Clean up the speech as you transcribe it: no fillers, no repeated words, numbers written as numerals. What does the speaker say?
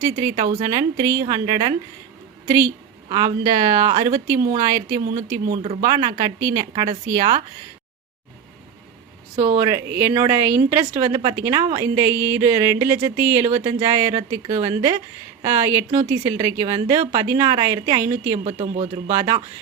63,303. அந்த 63,303 ரூபாய் நான் கட்டினேன் கடைசியாக. ஸோ என்னோடய இன்ட்ரெஸ்ட் வந்து பார்த்திங்கன்னா இந்த 2,75,000க்கு வந்து 800 சில்லறைக்கு வந்து 16,589 ரூபா தான்.